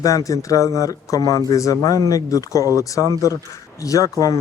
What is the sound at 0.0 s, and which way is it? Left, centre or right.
Speech, left.